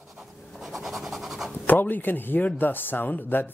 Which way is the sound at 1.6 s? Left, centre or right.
Left.